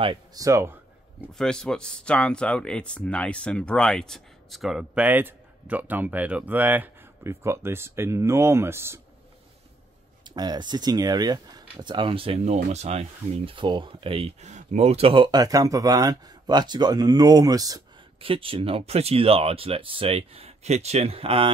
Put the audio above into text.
Right, so first what stands out, it's nice and bright. It's got a bed, drop down bed up there. We've got this enormous sitting area. That's, I want to say enormous, I mean for a camper van. But actually got an enormous kitchen, or pretty large, let's say, kitchen.